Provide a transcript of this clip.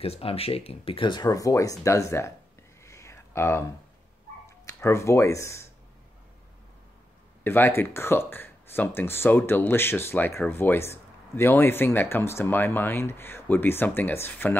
Because I'm shaking. Because her voice does that. Her voice, if I could cook something so delicious like her voice, the only thing that comes to my mind would be something as phenomenal.